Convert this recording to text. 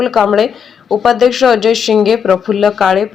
कांबळे, उपाध्यक्ष अजय शिंगे, प्रफुल्ल काळे.